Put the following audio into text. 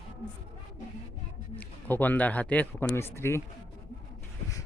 খোকনদার হাতে, খোকন মিস্ত্রি।